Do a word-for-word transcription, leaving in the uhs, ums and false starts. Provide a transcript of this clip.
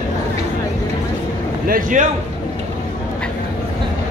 Legião.